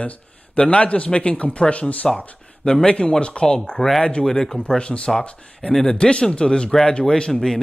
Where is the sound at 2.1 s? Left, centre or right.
Left.